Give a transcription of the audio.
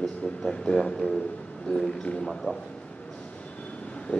Téléspectateurs de Guinée Matin.